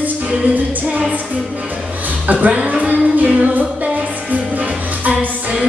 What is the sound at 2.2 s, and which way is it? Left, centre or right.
Speech, right.